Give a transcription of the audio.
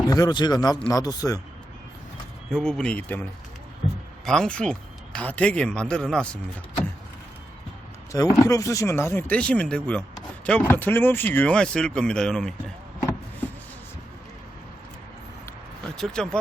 이대로 제가 놔뒀어요. 이 부분이기 때문에 방수 다 되게 만들어 놨습니다. 예. 자, 이거 필요 없으시면 나중에 떼시면 되고요. 제가 볼 때 틀림없이 유용하게 쓰일 겁니다, 요놈이. 예. 적장.